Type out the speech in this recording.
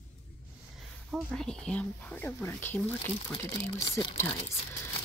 Alrighty, and part of what I came looking for today was zip ties.